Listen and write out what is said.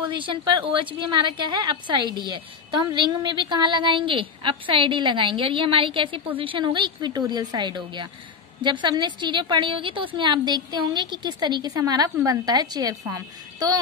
Position पर OH भी हमारा क्या है, अपसाइड ही है, तो हम रिंग में भी कहाँ लगाएंगे, अपसाइड ही लगाएंगे। और ये हमारी कैसी पोजीशन हो गई, इक्विटोरियल साइड हो गया। जब सबने स्टीरियो पढ़ी होगी तो उसमें आप देखते होंगे कि किस तरीके से हमारा बनता है चेयर फॉर्म। तो